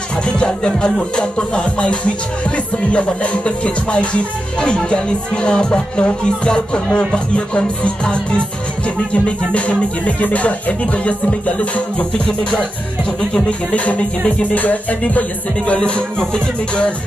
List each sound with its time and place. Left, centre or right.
0.7 s music: left
13.3 s music: left